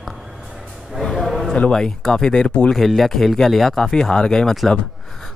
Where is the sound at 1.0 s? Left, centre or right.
Centre.